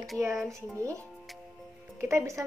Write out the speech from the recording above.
Bagian sini kita bisa